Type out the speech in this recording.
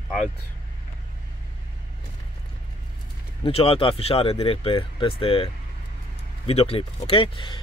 Nicio altă afișare direct peste videoclip, ok?